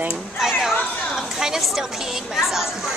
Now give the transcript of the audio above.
I know. I'm kind of still peeing myself.